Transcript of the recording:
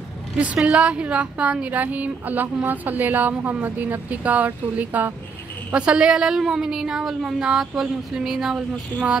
बिस्मिल्लाहिर्रहमानिर्रहीम। अल्लाहुम्मा सल्ली अला मुहम्मदिन अब्दिका व रसूलिका व सल्ली अलल मोमिनीना वल मोमिनात वल मुस्लिमीना वल मुस्लिमात।